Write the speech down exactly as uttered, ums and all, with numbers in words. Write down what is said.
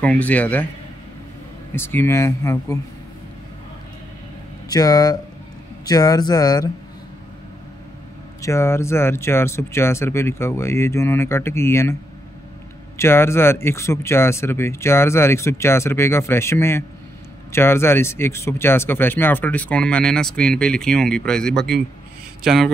Discount ज़्यादा है। इसकी मैं आपको चार चार हज़ार चार हज़ार चार सौ पचास रुपये लिखा हुआ है। ये जो उन्होंने कट की है ना, चार हज़ार एक सौ पचास रुपये, चार हज़ार एक सौ पचास रुपये का फ्रेश में है, चार हज़ार एक सौ पचास का फ्रेश में। आफ्टर डिस्काउंट मैंने ना स्क्रीन पे लिखी होंगी प्राइस, बाकी चैनल को।